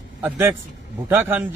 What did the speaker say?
अध्यक्ष भूटा खान।